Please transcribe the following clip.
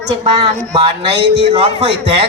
จากบ้าน บ้านไหนที่หลอดไฟแตก